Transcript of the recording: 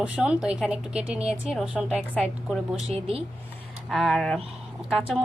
রসুন তো এখানে একটু কেটে নিয়েছি, রসুনটা এক সাইড করে বসিয়ে দিই। আর কাঁচামরিচ।